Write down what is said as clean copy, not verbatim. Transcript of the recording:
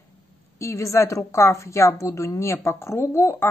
И вязать рукав я буду не по кругу, а